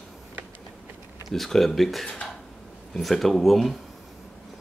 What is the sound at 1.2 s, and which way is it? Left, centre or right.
Speech, centre.